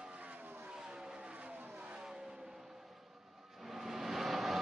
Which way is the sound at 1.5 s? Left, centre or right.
Right.